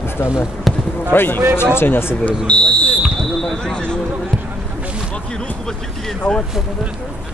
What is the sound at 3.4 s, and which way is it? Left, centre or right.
Basketball bounce, centre.